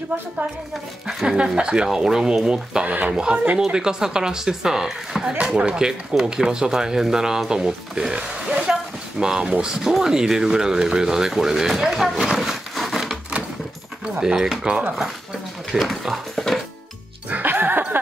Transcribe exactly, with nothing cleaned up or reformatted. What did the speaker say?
場所大変じゃない？うん、いや俺も思った。だからもう箱のでかさからしてさ、これ結構置き場所大変だなと思って。よいしょ。まあもうストアに入れるぐらいのレベルだねこれね。よいしょ。でかっ。でかっ。